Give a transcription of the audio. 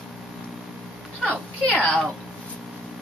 Oh, cute.